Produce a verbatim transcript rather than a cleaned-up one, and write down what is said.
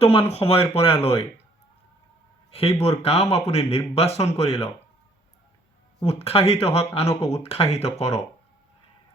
বৰ্তমান সময়ৰ পৰা লৈ সেইবোৰ কাম আপুনি নিৰ্বাচন কৰি লওক। উৎসাহিত হওক, আনকো উৎসাহিত কৰক।